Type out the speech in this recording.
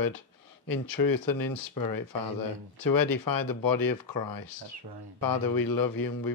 In truth and in spirit, Father, Amen. To edify the body of Christ. That's right. Father, we love you and we